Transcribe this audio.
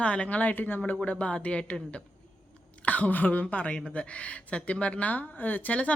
കാലങ്ങളായിട്ട് നമ്മുടെ കൂടെ ബാധയായിട്ടുണ്ട് അവൻ പറയണത്. സത്യം പറഞ്ഞാൽ ചില.